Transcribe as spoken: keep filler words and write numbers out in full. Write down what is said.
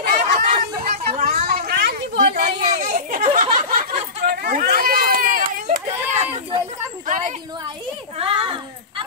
आज ही बोल रही है। जेल का मिठाई दिनो आई। हाँ।